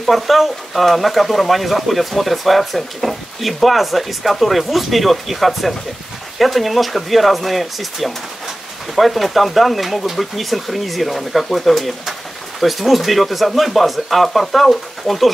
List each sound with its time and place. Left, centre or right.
0.0 s speech: centre